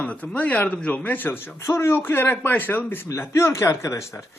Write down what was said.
Anlatımla yardımcı olmaya çalışacağım. Soruyu okuyarak başlayalım. Bismillah. Diyor ki arkadaşlar.